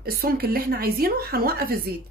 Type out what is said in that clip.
السمك اللي إحنا عايزينه هنوقف الزيت.